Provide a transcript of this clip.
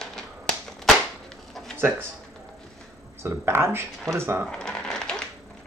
6. Is it a badge? What is that?